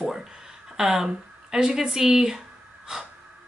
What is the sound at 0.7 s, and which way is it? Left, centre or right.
Speech, centre.